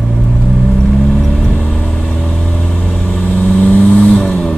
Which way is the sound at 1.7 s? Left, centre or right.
Centre.